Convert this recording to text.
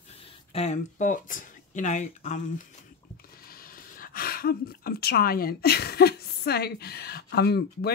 But, you know, I'm trying. So I'm